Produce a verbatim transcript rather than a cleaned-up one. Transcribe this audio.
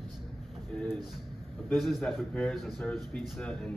It is a business that prepares and serves pizza in.